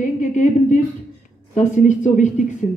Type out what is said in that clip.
Gegeben wird, dass sie nicht so wichtig sind.